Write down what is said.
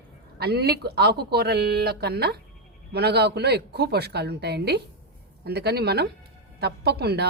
అన్ని ఆకుకూరల కన్నా మునగాకులో ఎక్కువ పోషకాలు ఉంటాయండి. అందుకని మనం తప్పకుండా.